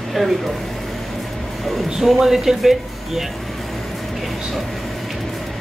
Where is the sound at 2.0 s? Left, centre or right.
Centre.